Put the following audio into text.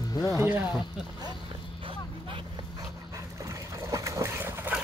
Yeah.